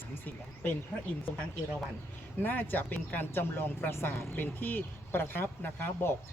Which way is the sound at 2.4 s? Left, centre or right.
Left.